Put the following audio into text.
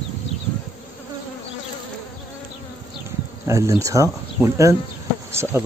علمتها، والآن سأضع.